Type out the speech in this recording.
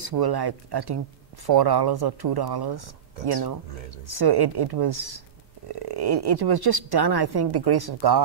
Were like, I think, $4 or $2, you know. Amazing. So it was just done, I think, the grace of God.